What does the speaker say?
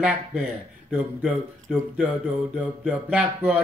Black man, the black.